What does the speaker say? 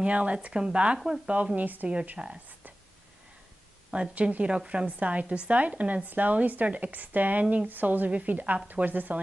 Here, let's come back with both knees to your chest. Let's gently rock from side to side and then slowly start extending soles of your feet up towards the ceiling.